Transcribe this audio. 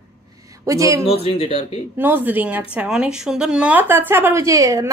ওই যে nose ring যেটা আর কি, নোজ রিং। আচ্ছা, অনেক সুন্দর নথ আছে, আবার ওই যে।